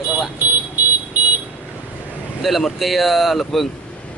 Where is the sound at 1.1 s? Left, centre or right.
Right.